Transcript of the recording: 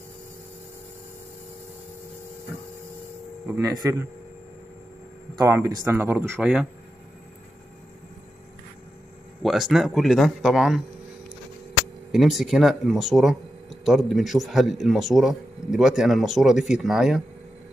وبنقفل. طبعا بنستنى برضو شوية، وأثناء كل ده طبعا بنمسك هنا الماسورة الطرد، بنشوف هل الماسورة دلوقتي أنا الماسورة دفيت معايا.